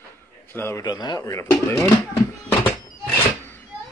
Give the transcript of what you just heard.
So now that we've done that, we're going to put the lid on.